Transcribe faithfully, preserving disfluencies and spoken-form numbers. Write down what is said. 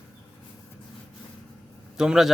তোমরা।